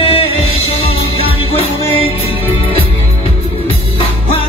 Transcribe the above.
Sono lontani quei momenti.